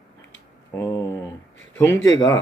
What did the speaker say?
형제가.